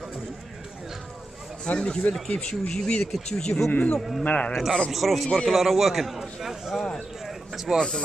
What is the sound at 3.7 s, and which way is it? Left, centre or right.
Speech, left.